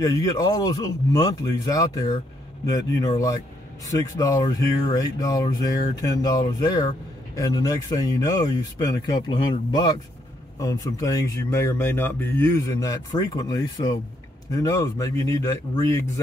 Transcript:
Yeah, you get all those little monthlies out there that, you know, are like $6 here, $8 there, $10 there. And the next thing you know, you spend a couple of hundred bucks on some things you may or may not be using that frequently. So who knows, maybe you need to re-examine.